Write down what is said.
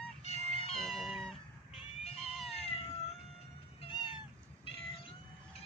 Para.